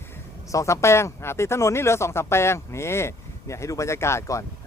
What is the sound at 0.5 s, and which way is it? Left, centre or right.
Speech, left.